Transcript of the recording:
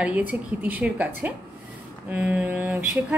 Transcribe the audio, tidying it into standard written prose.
দাঁড়িয়েছে ক্ষিতীশের কাছে। সেখানে।